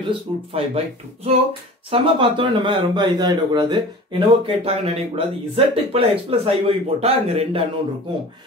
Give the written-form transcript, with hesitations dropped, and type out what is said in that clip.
Root 5 by 2. So சம பார்த்தோம் நம்ம ரொம்ப இதாகிடக்கூடாது, என்னவோ கேட்டாங்கன்னு நினைக்கக்கூடாது. இசட்டுக்கு போல எக்ஸ் பிளஸ் ஐஒய் போட்டால் அங்கே ரெண்டு அன்னோன் இருக்கும்.